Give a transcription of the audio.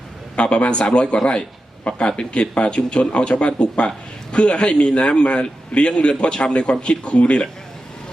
ประมาณ 300 กว่าไร่ ประกาศเป็นเขตป่าชุมชนเอาชาวบ้านปลูกป่า เพื่อให้มีน้ำมาเลี้ยงเรือนเพาะชำในความคิดครูนี่แหละ